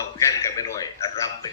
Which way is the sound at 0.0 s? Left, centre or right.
Centre.